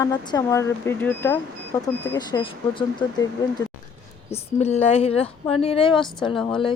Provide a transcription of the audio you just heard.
বানাচ্ছি আমার ভিডিওটা প্রথম থেকে শেষ পর্যন্ত দেখবেন। বিসমিল্লাহির রহমানির রহিম। আসসালামু আলাইকুম।